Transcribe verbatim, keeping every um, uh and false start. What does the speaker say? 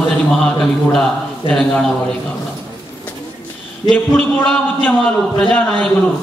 మొదటి మహాకవి కూడా తెలంగాణ వాడే కావడం. ఎప్పుడు కూడా ఉద్యమాలు, ప్రజానాయకులు.